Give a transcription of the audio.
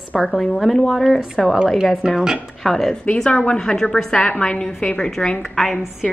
Sparkling lemon water, so I'll let you guys know how it is. These are 100% my new favorite drink. I am